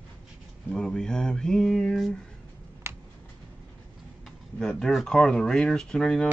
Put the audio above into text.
What do we have here? We got Derek Carr, the Raiders, 299.